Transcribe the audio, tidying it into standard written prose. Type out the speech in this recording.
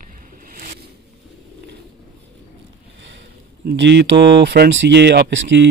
जी तो फ्रेंड्स, ये आप इसकी